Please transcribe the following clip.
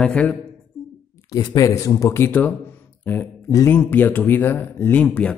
Ángel, que esperes un poquito, limpia tu vida, limpia.